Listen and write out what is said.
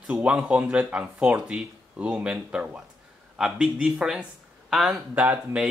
to 140 lumen per watt. A big difference, and that